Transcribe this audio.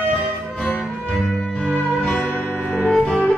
(no speech)